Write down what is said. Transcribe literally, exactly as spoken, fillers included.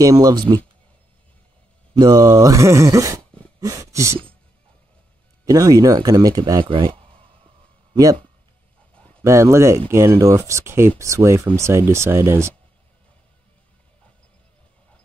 Game loves me. No. Just, you know, you're not gonna make it back, right? Yep. Man, look at Ganondorf's cape sway from side to side as...